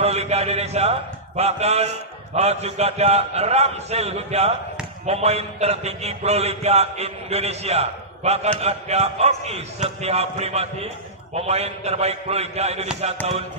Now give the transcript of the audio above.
Proliga Indonesia. Bahkan juga ada Ramsel Huda, pemain tertinggi Proliga Indonesia. Bahkan ada Oki Setia Primati, pemain terbaik Proliga Indonesia tahun